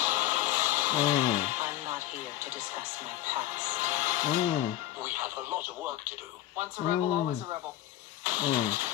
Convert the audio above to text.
I'm not here to discuss my past. We have a lot of work to do. Once a rebel, always a rebel.